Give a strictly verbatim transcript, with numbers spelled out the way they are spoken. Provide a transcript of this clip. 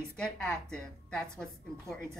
Get active. That's what's important to